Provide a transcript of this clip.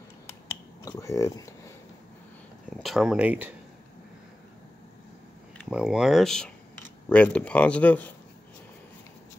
Go ahead and terminate my wires. Red to positive.